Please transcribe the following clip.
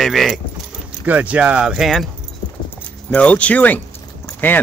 Baby. Good job. Hand. No chewing. Hand.